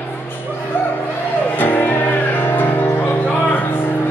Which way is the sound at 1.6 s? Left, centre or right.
Left.